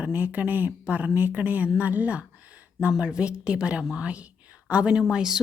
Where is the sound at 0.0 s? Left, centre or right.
Centre.